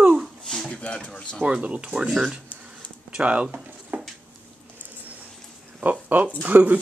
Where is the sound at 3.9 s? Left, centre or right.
Right.